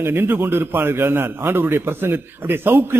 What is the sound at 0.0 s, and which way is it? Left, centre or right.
A man's voice, right.